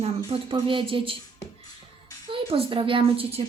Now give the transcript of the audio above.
Nam podpowiedzieć. No i pozdrawiamy Cię.